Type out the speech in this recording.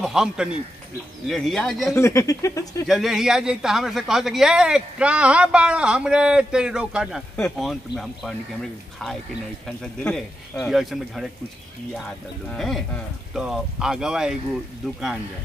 हम तनी लेहिया जाई, जब लेहिया जाई तो हमरा से कह सकी ए कहाँ बाड़ा हमरे तेरे रोका ना। अंत में हम कहनी कि हमरे खाए के नहीं खान से दिले कि ऐसे में घरे कुछ पिया दलू हैं। तो आगवा एगो दुकान रहे।